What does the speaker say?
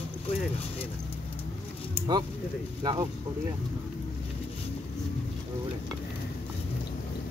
Hop. Lah, hop, hop dia. Oh, boleh.